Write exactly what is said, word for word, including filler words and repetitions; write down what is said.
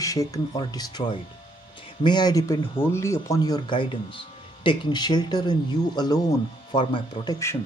Shaken or destroyed. May I depend wholly upon your guidance, taking shelter in you alone for my protection.